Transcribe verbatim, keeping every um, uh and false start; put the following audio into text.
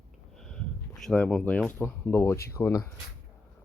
Починаємо знайомство довгоочікуване.